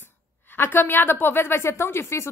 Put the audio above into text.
A caminhada por vezes vai ser tão difícil.